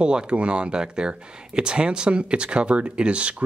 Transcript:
Whole lot going on back there. It's handsome, it's covered, it is screwed.